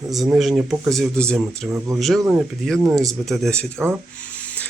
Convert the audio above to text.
Заниження показів дозиметрами. Блок живлення під'єднаний з БТ-10А.